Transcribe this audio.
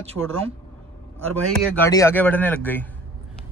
छोड़ रहा हूँ और भाई ये गाड़ी आगे बढ़ने लग गई।